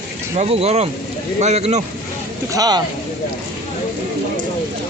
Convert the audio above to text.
বাবু গরম ভাই, কেন তুই খা।